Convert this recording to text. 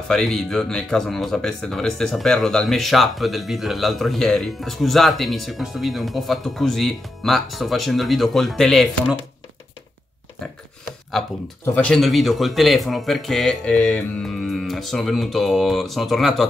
Fare i video. Nel caso non lo sapeste, dovreste saperlo dal mashup del video dell'altro ieri. Scusatemi se questo video è un po' fatto così, ma sto facendo il video col telefono. Ecco, appunto. Sto facendo il video col telefono perché sono tornato a